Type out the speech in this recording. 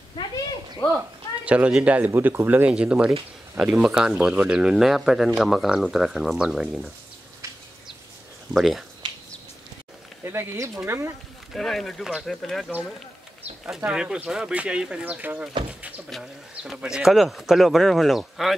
चलो जी, डाली बूटी खूब लगाई छी तुम्हारी। और ये मकान बहुत बढ़िया, नया पैटर्न का मकान उत्तराखंड में बन बैठ गया ना, बढ़िया। ये लगी भूमि में ना? लड्डू बांट रहे हैं पहले गाँव में। अच्छा। बेटी आई है पहली बार। हाँ, हाँ। तो बना रहे हैं। चलो बढ़िया। कलो, कलो, बना लो। हाँ।